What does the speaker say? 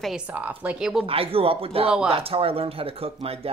Face off. Like it will. I grew up with that. Blow up. That's how I learned how to cook. My dad.